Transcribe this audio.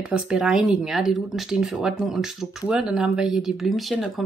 Etwas bereinigen. Ja? Die Ruten stehen für Ordnung und Struktur. Dann haben wir hier die Blümchen, da kommt